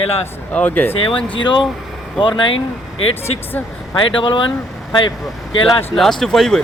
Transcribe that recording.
Kailash. Okay. 7049865115 Kailash. Last 5.